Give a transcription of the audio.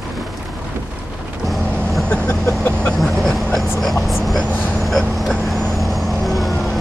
That's awesome.